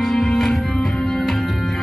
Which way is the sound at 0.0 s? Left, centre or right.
Centre.